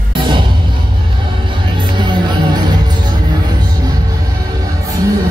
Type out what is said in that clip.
Expanding the next generation.